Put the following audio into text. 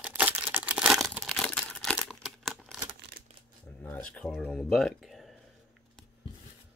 A nice card on the back.